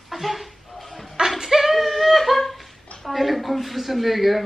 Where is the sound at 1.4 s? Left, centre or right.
Centre.